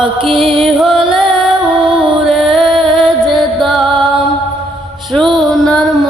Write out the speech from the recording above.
পাখি হলে উড়ে যেতাম সোনার।